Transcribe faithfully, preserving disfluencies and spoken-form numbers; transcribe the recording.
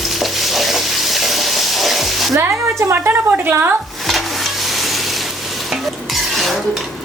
வேக வச்ச மட்டனை போட்டுக்கலாம்.